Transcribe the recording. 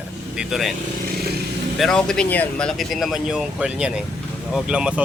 Dito rin. Pero okay din yan. Malaki din naman yung coil niyan eh. Huwag lang.